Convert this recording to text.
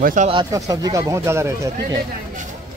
भाई साहब आज का सब्जी का बहुत ज़्यादा रेट है, ठीक है।